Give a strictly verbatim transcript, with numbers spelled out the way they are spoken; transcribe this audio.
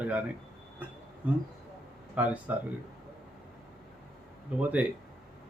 కానీ రాణిస్తారు వీడు. ఇకపోతే.